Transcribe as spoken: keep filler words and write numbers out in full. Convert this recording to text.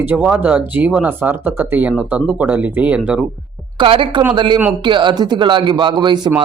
ನಿಜವಾದ ಜೀವನ ಸಾರ್ಥಕತೆಯನ್ನು ತಂದುಕೊಡಲಿದೆ ಎಂದರು. ಕಾರ್ಯಕ್ರಮದಲ್ಲಿ ಮುಖ್ಯ ಅತಿಥಿಗಳಾಗಿ ಭಾಗವಹಿಸಿ.